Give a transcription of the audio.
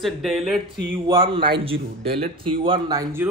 ডেলের 3190, ডেলের 3190।